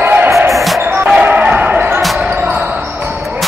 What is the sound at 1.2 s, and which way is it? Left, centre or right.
Basketball bounce, right.